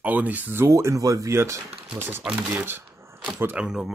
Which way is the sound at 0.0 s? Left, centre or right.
Right.